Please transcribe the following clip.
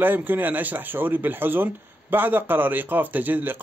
لا يمكنني أن أشرح شعوري بالحزن بعد قرار إيقاف تجديد.